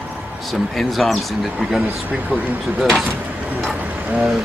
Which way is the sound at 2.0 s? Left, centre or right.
Right.